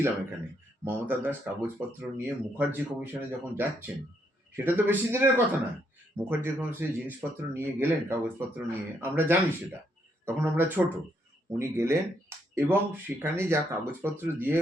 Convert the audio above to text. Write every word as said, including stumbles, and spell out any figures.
ছিলাম এখানে। মমতা দাস কাগজপত্র নিয়ে মুখার্জি কমিশনে যখন যাচ্ছেন, সেটা তো বেশি দিনের কথা না, মুখার্জি কমিশনে জিনিসপত্র নিয়ে গেলেন, কাগজপত্র নিয়ে, আমরা জানি সেটা, তখন আমরা ছোট, উনি গেলেন এবং সেখানে যা কাগজপত্র দিয়ে।